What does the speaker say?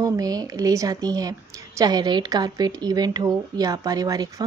में ले जाती हैं, चाहे red carpet event हो या पारिवारिक।